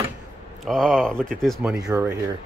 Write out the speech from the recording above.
Oh, look at this money drawer right here.